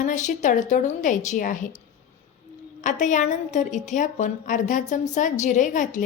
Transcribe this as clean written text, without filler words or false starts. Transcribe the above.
अशी तडतडून द्यायची आहे. आता यानंतर इथे आपण अर्धा चमचा जिरे घातले.